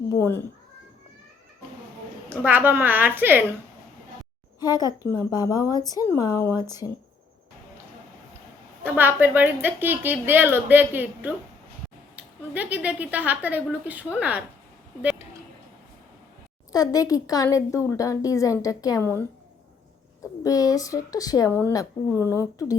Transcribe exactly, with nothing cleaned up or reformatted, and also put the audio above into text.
বোন। বাবা মা আছেন? হ্যাঁ কাকিমা, বাবাও আছেন, মাও আছেন। তা বাপের বাড়িতে কি কি দিলো দেখি একটু, দেখি দেখি। তা হাতের এগুলো কি সোনার? তা দেখি কানের দুলটা ডিজাইনটা কেমন। তো বেশ একটা সেমন না, পুরনো একটু।